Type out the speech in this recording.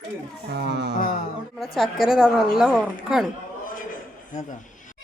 നമ്മളെ ചക്കര ഇതാ നല്ല ഉറക്കാണ്.